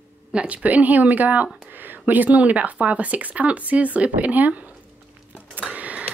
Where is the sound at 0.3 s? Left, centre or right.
Right.